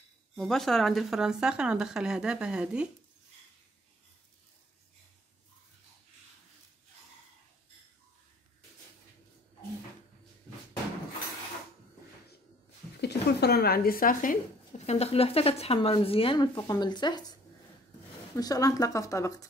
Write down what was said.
مباشرة عندي الفران ساخن، غندخلها دابا هذه. كتشوفوا الفران عندي ساخن، كندخلوها حتى كتحمر مزيان من الفوق ومن التحت. وان شاء الله نتلاقاو في طبق.